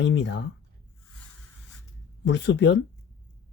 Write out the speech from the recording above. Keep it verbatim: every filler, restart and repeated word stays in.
입니다. 물수변.